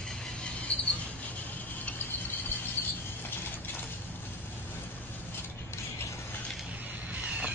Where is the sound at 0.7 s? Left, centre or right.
Left.